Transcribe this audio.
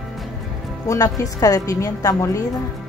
Una pizca de pimienta molida.